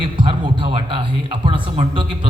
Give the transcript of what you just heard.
फार मोठा वाटा आहे. आपण असं म्हणतो की.